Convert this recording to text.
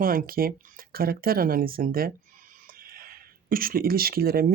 Anki karakter analizinde üçlü ilişkilere.